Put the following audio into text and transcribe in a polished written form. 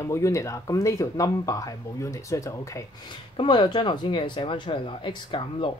有冇 unit 啊？咁呢條 number 係冇 unit，所以就 OK。咁我就將頭先嘅寫翻出嚟啦，x 減6。